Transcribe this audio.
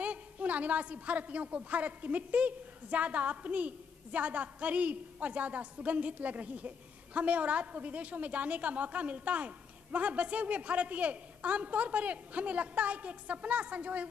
उन अनिवासी भारतीयों को भारत की मिट्टी ज़्यादा अपनी, ज़्यादा करीब और ज़्यादा सुगंधित लग रही है। हमें और आपको विदेशों में जाने का मौका मिलता है, वहाँ बसे हुए भारतीय आमतौर पर हमें लगता है कि एक सपना संजोए।